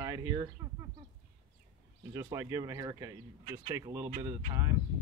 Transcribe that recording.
Here, and just like giving a haircut, you just take a little bit at a time.